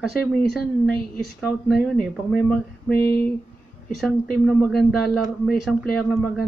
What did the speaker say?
Kasi minsan nai-scout na yun eh. Pag may isang team na maganda, may isang player na maganda.